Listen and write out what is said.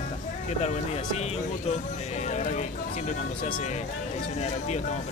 ¿Qué tal? Buen día. Sí, un gusto. La verdad que siempre cuando se hace ediciones de Reactiva estamos